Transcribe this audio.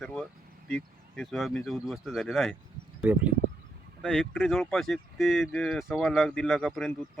सर्व पीक हे सोयाबीनचं उद्ध्वस्त झालेलं आहे. आपली आता हेक्टरी जवळपास 1 ते 1.25 लाख, 1.5 लाखापर्यंत उत्पन्न.